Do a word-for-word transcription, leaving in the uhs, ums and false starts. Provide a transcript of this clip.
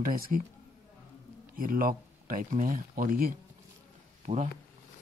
है इसकी, ये लॉक टाइप में है और ये पूरा।